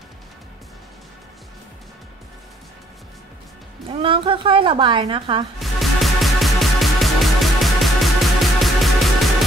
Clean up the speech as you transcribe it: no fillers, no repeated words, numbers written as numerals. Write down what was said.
น้องๆค่อยๆระบายนะคะ